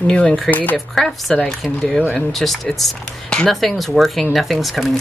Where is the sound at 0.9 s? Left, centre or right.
Centre.